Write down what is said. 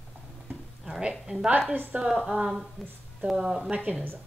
All right, and that is the mechanism.